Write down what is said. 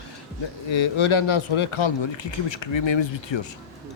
Öğlenden sonra kalmıyor. 2-2,5 gibi yemeğimiz bitiyor.